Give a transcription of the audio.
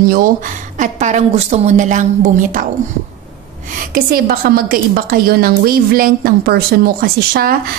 Nyo at parang gusto mo na lang bumitaw. Kasi baka magkaiba kayo ng wavelength ng person mo kasi siya.